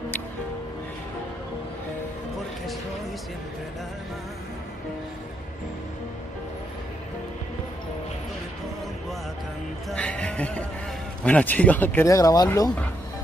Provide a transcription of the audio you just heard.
Porque soy siempre el alma. Cuando me pongo a cantar. Bueno, chicos, quería grabarlo.